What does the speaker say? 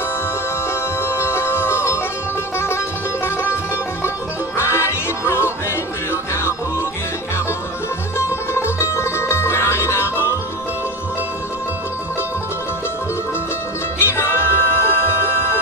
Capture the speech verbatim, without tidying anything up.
Riding, roping, real cowpoke and cowboy. Where are you now, boy? Hero!